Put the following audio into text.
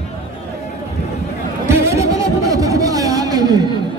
Kai wani kuma ko kuma a ya haka ne.